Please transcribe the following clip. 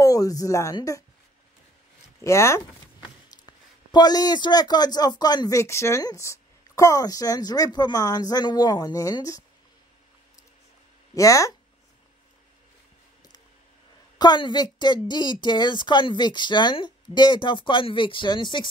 Powlesland. Yeah? Police records of convictions, cautions, reprimands, and warnings. Yeah? Convicted details, conviction, date of conviction,